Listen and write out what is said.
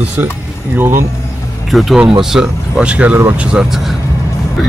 Yolun kötü olması. Başka yerlere bakacağız artık.